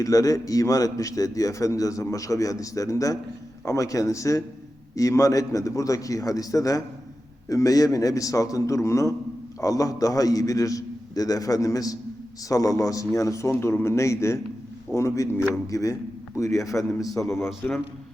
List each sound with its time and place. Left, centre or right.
0.0 s a man's voice: left
17.2 s speech: left